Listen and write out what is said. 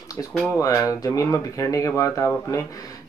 इसको ज़मीन में बिखेरने के बाद आप अपने